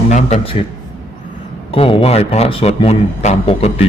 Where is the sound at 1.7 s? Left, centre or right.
Left.